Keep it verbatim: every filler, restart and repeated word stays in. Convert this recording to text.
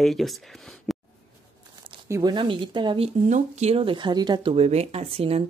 Ellos. Y bueno, amiguita Gaby, no quiero dejar ir a tu bebé sin antes.